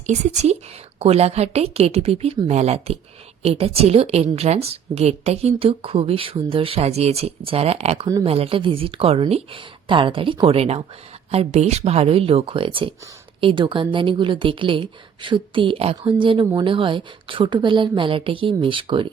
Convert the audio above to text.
এসেছি কোলাঘাটে কেটিপিপির মেলাতে। এটা ছিল এন্ট্রান্স গেটটা, কিন্তু খুবই সুন্দর সাজিয়েছে। যারা এখনো মেলাটা ভিজিট করনি তাড়াতাড়ি করে নাও। আর বেশ ভালোই লোক হয়েছে। এই দোকানদানিগুলো দেখলে সত্যি এখন যেন মনে হয় ছোটবেলার মেলাটাকেই মিস করি।